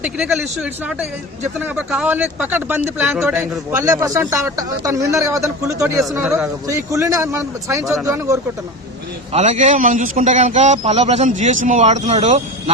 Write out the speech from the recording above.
Technical issue, it's not చెప్తున్నా కాబట్టి కావాలని పకడ్బందీ ప్లాన్ తోటి పల్లవి ప్రశాంత్ తను విన్నర్ కావద్దని కుళ్ళుతోటి చేస్తున్నారు. సో ఈ కుళ్ళుని మనం సహించొద్దు అని కోరుకుంటున్నాం. అలాగే మనం చూసుకుంటే కనుక పల్లవి ప్రశాంత్ జియో సిమ్ వాడుతున్నాడు.